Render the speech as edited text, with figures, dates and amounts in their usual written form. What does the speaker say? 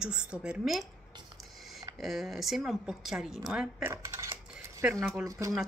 Giusto per me. Sembra un po' chiarino, però per una